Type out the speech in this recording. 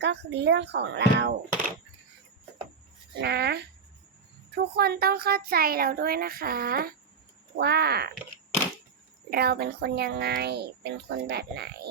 ก็คือเรื่องของเรา นะ ทุกคนต้องเข้าใจเราด้วยนะคะ ว่า เราเป็นคนยังไง เป็นคนแบบไหน